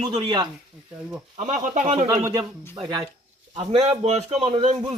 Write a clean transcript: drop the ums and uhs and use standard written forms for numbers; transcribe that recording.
দরিয়া। আমার কথা কান কথার মধ্যে বাইরে। আপনি বয়স্ক মানুষ, আমি।